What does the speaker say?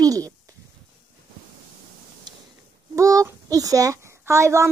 Bileyim. Bu ise hayvan.